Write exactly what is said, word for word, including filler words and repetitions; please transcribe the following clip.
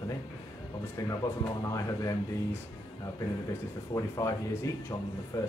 Obviously, my brother-in-law and I are the M Ds. I've been in the business for forty-five years each on the first.